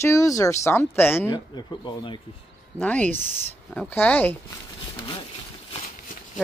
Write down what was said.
Shoes or something. Yep, they're football Nikes. Nice. Okay. All right.